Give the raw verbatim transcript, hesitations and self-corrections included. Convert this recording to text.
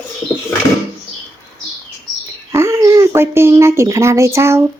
อ่ากล้วยปิ้งน่ากินขนาดเลยเจ้า